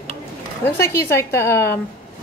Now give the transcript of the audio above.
Looks like he's like the